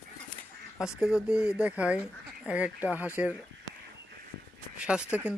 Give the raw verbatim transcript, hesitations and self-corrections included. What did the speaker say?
আজকে যদি দেখাই এক একটা হাঁসের স্বাস্থ্য কিন্তু।